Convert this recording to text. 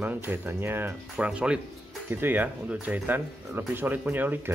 Memang jahitannya kurang solid gitu ya. Untuk jahitan lebih solid punya Oliga.